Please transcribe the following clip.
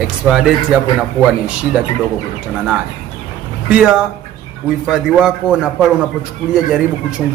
Expiry date hapo inakuwa ni shida kidogo kukutana nayo. Pia uhifadhi wako na pale unapochukulia, jaribu kuchunguza.